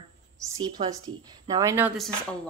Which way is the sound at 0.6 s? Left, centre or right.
Centre.